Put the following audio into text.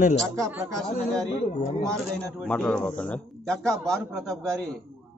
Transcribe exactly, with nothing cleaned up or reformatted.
డక్కా ప్రకాశ్ గారి కుమారుడైనటువంటి మాట్లాడబాకండి. డక్కా భాను ప్రతాప్ గారి.